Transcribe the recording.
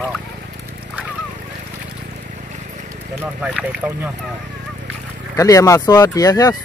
Cho nó lại tê tao nhau. Cái liền mà xua tía hết.